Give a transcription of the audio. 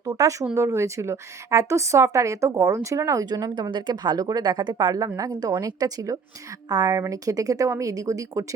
এতটা সুন্দর হয়েছিল, এত সফট আর এত গরম ছিল না, ওই জন্য আমি তোমাদেরকে ভালো করে দেখাতে পারলাম না, কিন্তু অনেকটা ছিল। আর মানে খেতে খেতেও আমি এদিক ওদিক করছি।